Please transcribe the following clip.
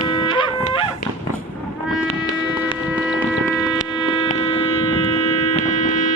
(no speech)